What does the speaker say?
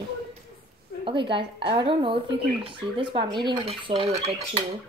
Okay guys, I don't know if you can see this, but I'm eating the sole of it too.